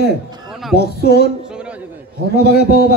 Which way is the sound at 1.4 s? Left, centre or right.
Centre.